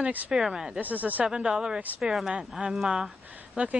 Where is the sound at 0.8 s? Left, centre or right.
Right.